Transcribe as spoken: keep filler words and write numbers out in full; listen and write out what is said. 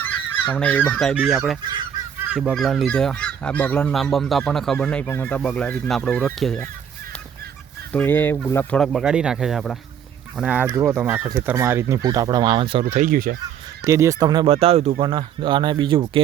તમને એ બતાવી દઈએ આપણે. એ બગલાને લીધે, આ બગલાનું નામ બામ તો આપણને ખબર નહીં, પણ તો બગલા રીતના આપણે ઓળખીએ છીએ. તો એ ગુલાબ થોડાક બગાડી નાખે છે આપણા. અને આ જુઓ તમે, આખા ખેતરમાં આ રીતની ફૂટ આપણામાં આવવાનું શરૂ થઈ ગયું છે. તે દિવસ તમને બતાવ્યું હતું, પણ અને બીજું કે.